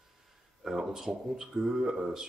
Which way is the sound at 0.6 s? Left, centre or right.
Centre.